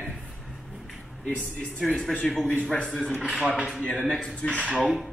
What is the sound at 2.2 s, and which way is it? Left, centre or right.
Speech, centre.